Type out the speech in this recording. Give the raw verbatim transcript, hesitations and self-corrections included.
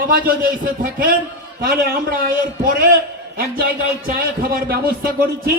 বাবা যদি এসে থাকেন, তাহলে আমরা এর পরে এক জায়গায় চায়ে খাবার ব্যবস্থা করেছি।